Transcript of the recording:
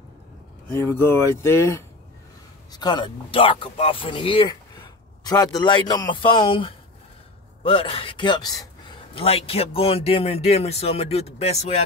Here we go right there. It's kind of dark up off in here. Tried to lighten up my phone, but light kept going dimmer and dimmer, so I'm gonna do it the best way I